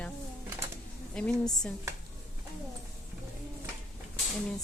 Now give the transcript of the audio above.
Emin misin? Emin.